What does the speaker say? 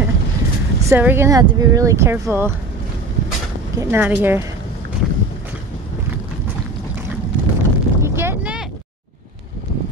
So we're gonna have to be really careful getting out of here. You getting it?